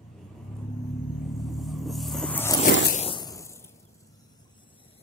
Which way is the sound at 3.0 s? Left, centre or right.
Centre.